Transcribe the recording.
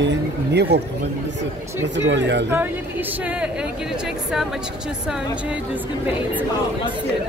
Niye korktun? Nasıl rol geldi? Böyle bir işe gireceksem açıkçası önce düzgün bir eğitim almak istedim.